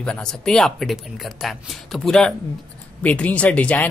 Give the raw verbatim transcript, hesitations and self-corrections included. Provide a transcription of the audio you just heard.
बना सकते हैं, ये आप पे डिपेंड करता है। तो पूरा बेहतरीन सा डिजाइन।